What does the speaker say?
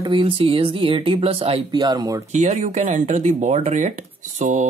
We'll see is the AT plus IPR mode. Here you can enter the baud rate. So